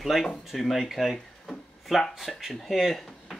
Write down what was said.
Plate to make a flat section here.